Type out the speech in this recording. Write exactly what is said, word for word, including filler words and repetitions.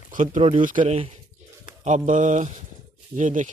खुद प्रोड्यूस करें। अब ये देखें।